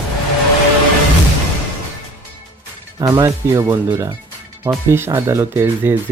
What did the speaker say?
আমার প্রিয় বন্ধুরা, অফিস আদালতে যে